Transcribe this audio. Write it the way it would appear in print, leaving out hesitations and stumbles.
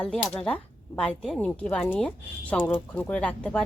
দিয়ে আপনারা বাড়িতে নিমকি বানিয়ে সংরক্ষণ করে রাখতে পারেন।